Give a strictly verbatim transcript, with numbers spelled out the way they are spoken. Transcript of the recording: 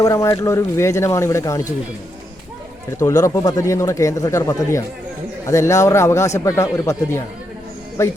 പരമായിട്ടുള്ള ഒരു വിവേചനമാണ് ഇവിടെ കാണിച്ചു കൂട്ടുന്നത്. ഒരു തൊഴിലുറപ്പ് പദ്ധതി എന്ന് പറഞ്ഞാൽ കേന്ദ്ര സർക്കാർ പദ്ധതിയാണ്. അതെല്ലാവരുടെ അവകാശപ്പെട്ട ഒരു പദ്ധതിയാണ്. അപ്പോൾ.